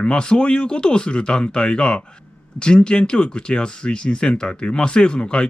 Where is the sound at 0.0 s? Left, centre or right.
Left.